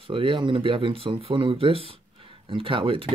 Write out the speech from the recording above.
So yeah, I'm going to be having some fun with this and can't wait to get